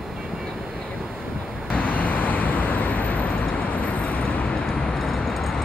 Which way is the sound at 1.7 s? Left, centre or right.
Left.